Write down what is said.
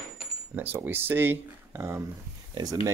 And that's what we see. As the